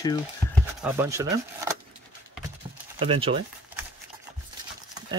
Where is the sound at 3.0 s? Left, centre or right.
Centre.